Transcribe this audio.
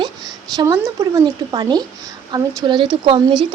সামান্য পরিমাণে একটু পানি। আমি ছোলা যেহেতু কম নিয়েছি।